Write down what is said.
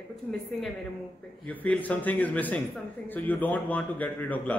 कुछ missing है मेरे मुंह पे। You feel something is missing, so you don't want to get rid of glasses.